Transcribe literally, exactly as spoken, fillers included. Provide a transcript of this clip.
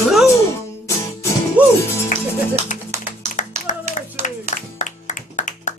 Woo! Woo!